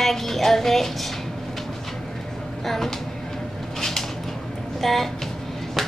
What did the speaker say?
Baggie of it. That.